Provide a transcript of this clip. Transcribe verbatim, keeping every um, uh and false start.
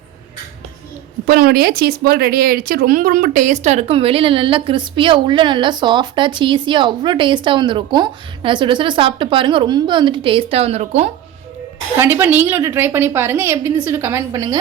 இப்போ நம்மளுடைய cheese ball ready ஆகிடுச்சு. ரொம்ப ரொம்ப டேஸ்ட்டாக இருக்கும். வெளியில் நல்லா கிறிஸ்பியாக, உள்ளே நல்லா சாஃப்டாக, சீஸியாக, அவ்வளோ டேஸ்ட்டாக வந்துருக்கும். நல்லா சுட சுட சாப்பிட்டு பாருங்கள். ரொம்ப வந்துட்டு டேஸ்ட்டாக வந்துருக்கும். கண்டிப்பாக நீங்களும் ட்ரை பண்ணி பாருங்கள். எப்படின்னு சொல்லி கமெண்ட் பண்ணுங்கள்.